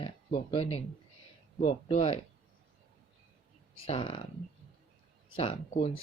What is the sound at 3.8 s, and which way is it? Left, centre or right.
Speech, left.